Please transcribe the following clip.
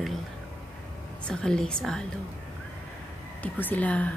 Saka lace aloe. Di po sila.